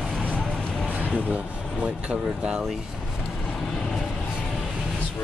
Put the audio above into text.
Through the white covered valley.